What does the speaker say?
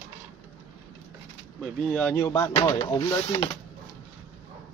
Bởi vì nhiều bạn hỏi ống đấy thì.